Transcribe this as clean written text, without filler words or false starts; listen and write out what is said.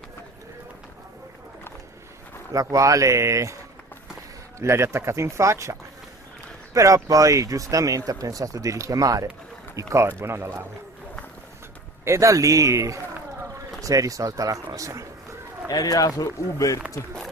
La quale l'ha riattaccato in faccia, però poi giustamente ha pensato di richiamare il corvo, no la lava. E da lì si è risolta la cosa. È arrivato Hubert.